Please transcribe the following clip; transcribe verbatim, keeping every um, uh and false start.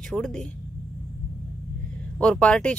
छोड़ दी और पार्टी।